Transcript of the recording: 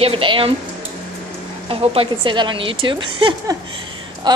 Give a damn. I hope I can say that on YouTube.